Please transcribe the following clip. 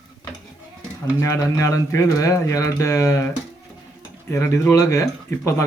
12 12 ಅಂತ ಹೇಳಿದ್ರೆ ಎರಡು ಎರಡು ಇದ್ರೊಳಗೆ 24.